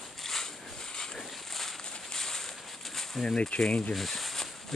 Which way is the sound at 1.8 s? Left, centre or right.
Left.